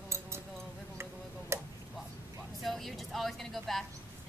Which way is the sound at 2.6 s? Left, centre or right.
Centre.